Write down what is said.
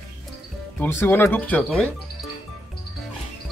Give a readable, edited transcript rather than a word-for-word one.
তুলসী বনে ঢুকছো তুমি?